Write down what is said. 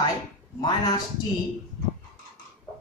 Minus T.